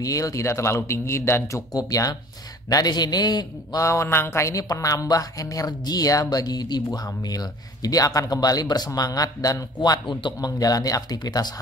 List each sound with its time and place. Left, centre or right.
0.0 s speech: left
1.7 s speech: left
2.7 s a man's voice: left
3.8 s speech: left